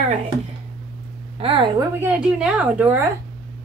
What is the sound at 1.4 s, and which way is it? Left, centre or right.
Speech, right.